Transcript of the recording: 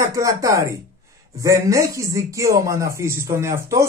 Κλατάρι. Δεν έχεις δικαίωμα να αφήσεις τον εαυτό.